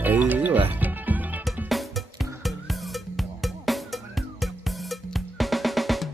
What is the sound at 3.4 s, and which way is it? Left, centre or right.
Music, centre.